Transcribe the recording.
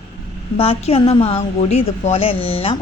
ബാക്കി വന്ന മാവും കൂടി ഇതുപോലെ എല്ലാം.